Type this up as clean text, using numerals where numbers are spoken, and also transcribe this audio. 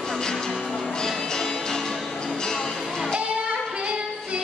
And I can see.